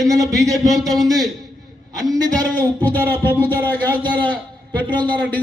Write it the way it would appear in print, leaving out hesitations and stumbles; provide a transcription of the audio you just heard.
కేంద్రంలో బీజేపీ ప్రభుత్వం ఉంది. అన్ని ధరలు, ఉప్పు ధర, పప్పు ధర, గ్యాస్ ధర, పెట్రోల్ ధర, డీజిల్.